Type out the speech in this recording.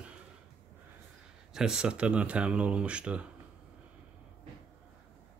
Təchizatlarla təmin olunmuşdur.